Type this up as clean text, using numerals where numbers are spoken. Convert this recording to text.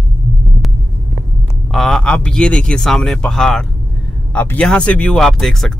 अब ये देखिए सामने पहाड़, अब यहाँ से व्यू आप देख सकते।